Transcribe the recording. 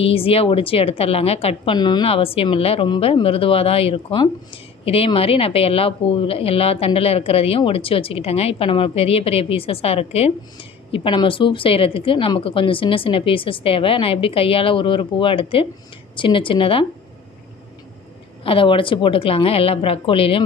ஈஸியாக ஒடிச்சு எடுத்துடலாங்க. கட் பண்ணணுன்னு அவசியம் இல்லை, ரொம்ப மிருதுவாக தான் இருக்கும். இதே மாதிரி நான் இப்போ எல்லா பூவில் எல்லா தண்டில் இருக்கிறதையும் ஒடிச்சு வச்சுக்கிட்டேங்க. இப்போ நம்ம பெரிய பெரிய பீசஸாக இருக்குது. இப்போ நம்ம சூப் செய்கிறதுக்கு நமக்கு கொஞ்சம் சின்ன சின்ன பீசஸ் தேவை. நான் எப்படி கையால் ஒரு ஒரு பூவாக எடுத்து சின்ன சின்னதாக அதை உடச்சி போட்டுக்கலாங்க எல்லா ப்ரக்கோலிலையும்.